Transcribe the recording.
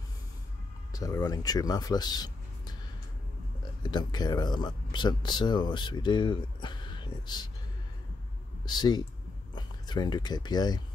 So we're running true MAFless. We don't care about the map sensor, or yes we do. It's C, 300 kPa.